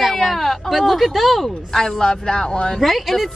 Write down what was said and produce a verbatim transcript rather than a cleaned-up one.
That one. But oh. look at those. I love that one. Right? And it's